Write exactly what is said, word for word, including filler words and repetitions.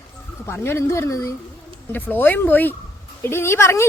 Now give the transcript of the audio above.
പറഞ്ഞോലെ എന്ത് വരുന്നത്? എന്റെ ഫ്ലോയും പോയി. എടി, നീ പറഞ്ഞില്ലേ?